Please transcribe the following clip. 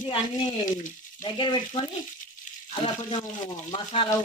అన్నీ దగ్గర పెట్టుకొని అలా కొంచెం మసాలా.